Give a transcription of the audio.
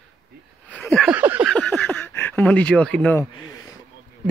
I'm only joking, no.